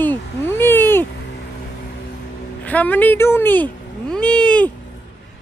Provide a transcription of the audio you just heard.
Nee. Gaan we niet doen, niet. Nee.